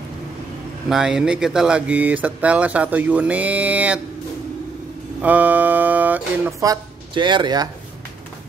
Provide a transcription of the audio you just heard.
Nah, ini kita lagi setel satu unit Infat JR ya.